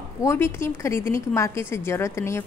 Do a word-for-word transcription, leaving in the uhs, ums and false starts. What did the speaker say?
कोई भी क्रीम खरीदने की मार्केट से ज़रूरत नहीं है।